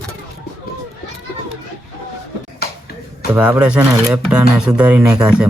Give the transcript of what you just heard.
તો ભાઈ આપણે છે ને લેપટાને સુધારી નાખ્યા છે.